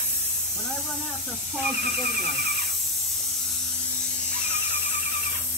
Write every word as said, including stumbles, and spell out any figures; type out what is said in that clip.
When I run out, just pause the video.